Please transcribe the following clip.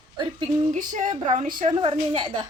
ഒരു pinkish brownish എന്ന് പറഞ്ഞു കഴിഞ്ഞാൽ ഇതാ.